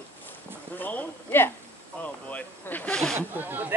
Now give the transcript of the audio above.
Phone? Yeah. Oh boy.